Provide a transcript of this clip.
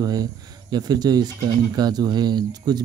है या फिर जो इसका इनका जो है कुछ।